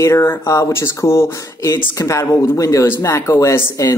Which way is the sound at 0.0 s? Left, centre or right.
Left.